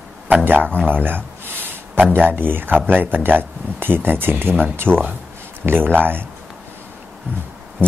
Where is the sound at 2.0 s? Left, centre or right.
Right.